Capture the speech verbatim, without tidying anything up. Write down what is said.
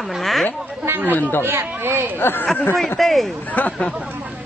មិនណា មិនដល់ អត់អង្គុយទេ។